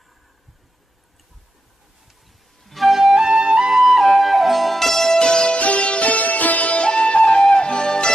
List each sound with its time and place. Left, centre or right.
2.6 s flute: centre
3.3 s flute: right
3.7 s music: centre
5.2 s music: left
5.6 s music: left
6.0 s music: left
6.8 s music: left